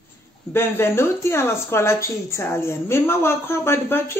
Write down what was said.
Benvenuti alla Scuola Twi Italian. Mema wo akwaaba de ba Twi.